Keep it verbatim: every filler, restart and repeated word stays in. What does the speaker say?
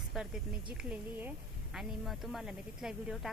स्पर्धेत मी जिंकलेली आहे आणि मग तुम्हाला मी तिथला व्हिडिओ टाक.